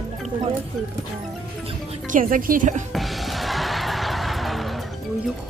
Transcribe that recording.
ทุกคน เลือกสีปากกา เขียนสักทีเถอะ อุ้ยทุก